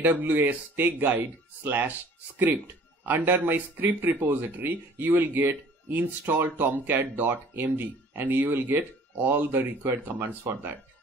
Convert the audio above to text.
AWS Tech Guide slash script. Under my script repository, you will get install tomcat.md and you will get all the required commands for that.